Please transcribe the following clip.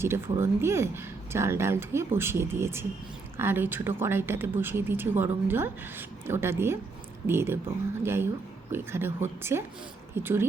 জিরে ফোড়ন দিয়ে চাল ডাল ধুয়ে বসিয়ে দিয়েছি। আর ওই ছোটো কড়াইটাতে বসিয়ে দিয়েছি গরম জল, ওটা দিয়ে দিয়ে দেবো। যাই হোক, এখানে হচ্ছে খিচুড়ি।